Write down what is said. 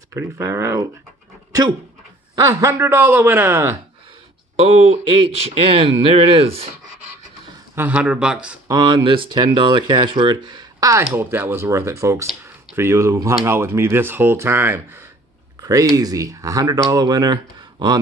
It's pretty far out. 2. $100 winner. OHN. There it is. $100 on this $10 cash word. I hope that was worth it, folks, for you who hung out with me this whole time. Crazy. $100 winner on